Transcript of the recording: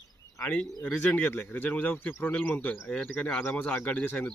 आणि रिजंट घेतलं आहे. रिजंट म्हणजे आपण फिप्रोनिल म्हणतोय. या ठिकाणी आदामाचा आगगाडी जे सांगितलं.